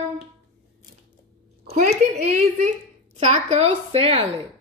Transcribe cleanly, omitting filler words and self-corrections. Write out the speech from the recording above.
Quick and easy taco salad.